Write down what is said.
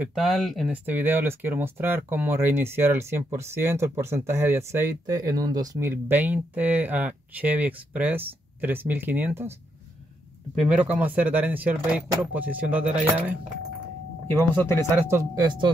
¿Qué tal? En este video les quiero mostrar cómo reiniciar al 100% el porcentaje de aceite en un 2020 a Chevy Express 3500. Lo primero que vamos a hacer es dar inicio al vehículo, posición 2 de la llave, y vamos a utilizar estos